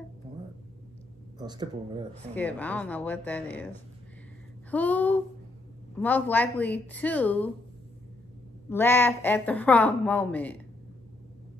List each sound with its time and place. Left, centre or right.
1.4 s speech: centre
2.3 s a woman's voice: centre
4.6 s a woman's voice: centre
8.6 s a woman's voice: centre